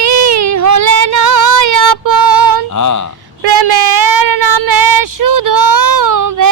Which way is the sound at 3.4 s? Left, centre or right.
Right.